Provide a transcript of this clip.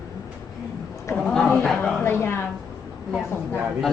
คุณอ้อยภรรยาพ่อสงกรานต์